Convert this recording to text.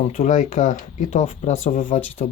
Tulejkę i to wprasowywać i to.